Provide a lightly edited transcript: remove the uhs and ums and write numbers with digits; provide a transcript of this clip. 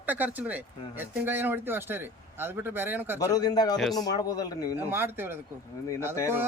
ಖರ್ಚಿಲ್ರಿ. ಎತ್ತಿನ ಏನು ಹೊಡಿತೀವಿ ಅಷ್ಟೇ ರೀ. ಅದ್ ಬಿಟ್ರೆ ಬೇರೆ ಏನು ಖರ್ಚು. ಬರೋದಿಂದ ಅದಕ್ಕೂ ಮಾಡ್ಬೋದಲ್ರಿ ನೀವು ಇನ್ನು? ಮಾಡ್ತೇವ್ರಿ ಅದಕ್ಕೂ. ಇನ್ನ ತಯಾರಿ.